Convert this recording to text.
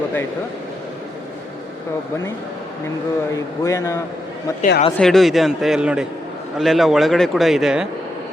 ಗೊತ್ತಾಯಿತು. ಸೊ ಬನ್ನಿ, ನಿಮಗೂ ಈ ಗುಹೆನ ಮತ್ತೆ ಆ ಸೈಡು ಇದೆ ಅಂತೆ. ಎಲ್ಲಿ ನೋಡಿ, ಅಲ್ಲೆಲ್ಲ ಒಳಗಡೆ ಕೂಡ ಇದೆ.